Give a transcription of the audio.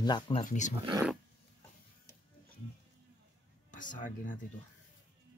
Lock nut mismo. Basagin natin ito.